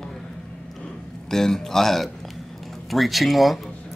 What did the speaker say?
Then I had 3 Qinglong.